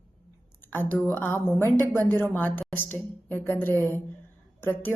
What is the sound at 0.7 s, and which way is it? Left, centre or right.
A woman's voice, left.